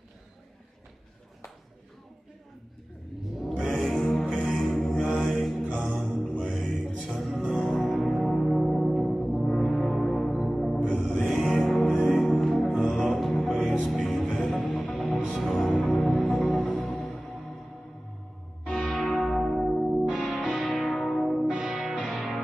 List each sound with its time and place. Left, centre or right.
3.4 s music: centre
8.0 s brass instrument: centre
10.9 s music: centre
18.7 s music: centre
20.1 s music: centre
20.5 s music: centre
21.5 s music: centre
22.0 s music: centre